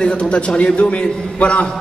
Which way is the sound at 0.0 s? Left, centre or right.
Left.